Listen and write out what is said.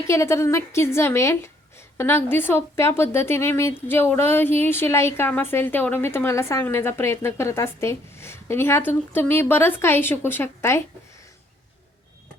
केलं तर नक्कीच जमेल. आणि अगदी सोप्या पद्धतीने मी जेवढं ही शिलाई काम असेल तेवढं मी तुम्हाला सांगण्याचा प्रयत्न करत असते आणि ह्यातून तुम्ही बरंच काही शिकू शकताय.